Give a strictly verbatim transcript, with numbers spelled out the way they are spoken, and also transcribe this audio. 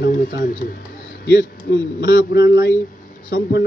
चाहन्छु। यस महापुराणलाई सम्पन्न।